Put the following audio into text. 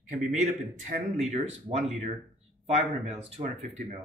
Can be made up in 10 liters, 1 liter, 500 mils, 250 mils.